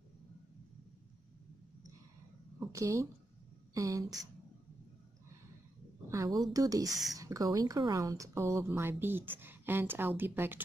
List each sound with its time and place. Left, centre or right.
2.7 s speech: centre
6.0 s a woman's voice: centre